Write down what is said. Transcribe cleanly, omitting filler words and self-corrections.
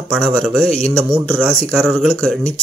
பணவரவு இந்த மூன்று ராசிக்காரர்களுக்கு.